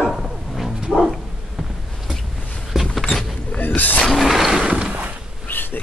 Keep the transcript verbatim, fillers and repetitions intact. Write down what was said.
Yes.